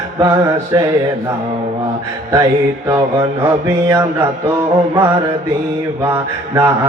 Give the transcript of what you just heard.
বাসে না, তাই তো নবী আমরা তোমার দিওয়ানা।